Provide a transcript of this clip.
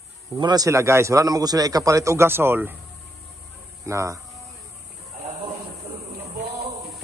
Muna sila guys, wala naman ko sila ikapalit og gasol. Na.